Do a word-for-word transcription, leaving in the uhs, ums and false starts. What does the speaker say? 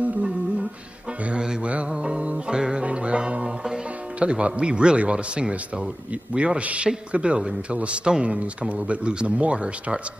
Fare thee well, fare thee well. Tell you what, we really ought to sing this, though. We ought to shake the building till the stones come a little bit loose and the mortar starts.